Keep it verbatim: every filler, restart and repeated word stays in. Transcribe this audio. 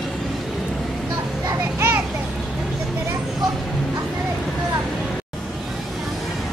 No, la de este, que quería hacer.